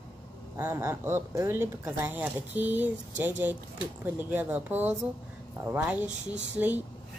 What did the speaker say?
I'm up early because I have the kids. JJ putting together a puzzle. Araya, she sleep.